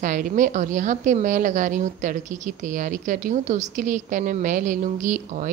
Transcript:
Side में। और यहाँ पे मैं लगा रही हूँ तड़के की तैयारी कर रही हूँ, तो उसके लिए एक पैन में मैं ले लूँगी ऑयल।